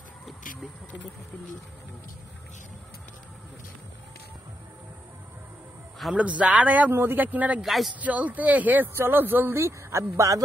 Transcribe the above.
हम लोग जा रहे हैं अब नदी का किनारे गाइस, चलते हैं, चलो जल्दी। अब बादल।